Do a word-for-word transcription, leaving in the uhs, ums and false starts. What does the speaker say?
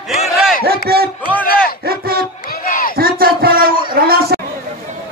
Hip hip hip hip. Future runners.